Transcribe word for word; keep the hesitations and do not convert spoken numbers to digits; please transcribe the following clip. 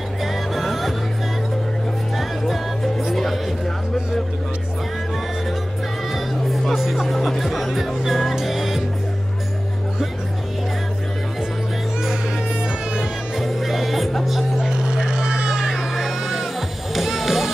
Was sind die Ferien?